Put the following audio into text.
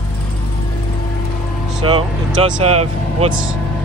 So it does have what's